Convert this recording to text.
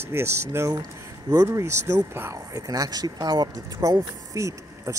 A rotary snowplow. It can actually plow up to 12 feet of